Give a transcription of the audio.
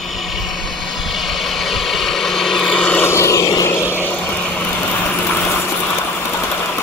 (no speech)